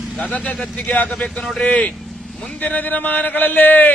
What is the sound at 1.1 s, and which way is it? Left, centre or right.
Speech, centre.